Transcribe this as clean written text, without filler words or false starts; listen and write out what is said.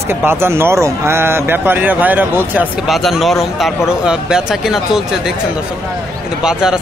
আজকে বাজার নরম, ব্যাপারীরা ভাইরা বলছে আজকে বাজার নরম, তারপরও বেচা কেনা চলছে দেখছেন দর্শক, কিন্তু বাজার।